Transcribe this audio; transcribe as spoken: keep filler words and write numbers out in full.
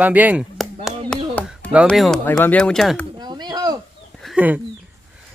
Van bien. Vamos, mijo. Vamos, mijo. Ahí van bien, muchachos. Bravo, mijo.